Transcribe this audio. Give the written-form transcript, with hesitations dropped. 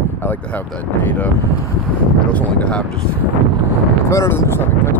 I like to have that data. I also like to have just, it's better than just having text.